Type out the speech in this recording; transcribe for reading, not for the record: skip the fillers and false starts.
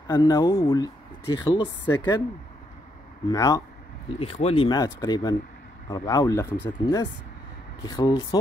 انه تيخلص السكن مع الاخوة اللي معاه، تقريبا 4 ولا 5 الناس كيخلصوا.